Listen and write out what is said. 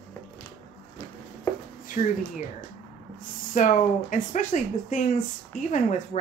through the year. So, especially the things, even with